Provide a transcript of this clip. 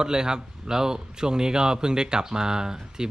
เลยครับ แล้วช่วงนี้ก็เพิ่งได้กลับมาที่